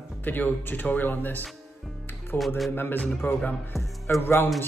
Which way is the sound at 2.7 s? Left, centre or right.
Left.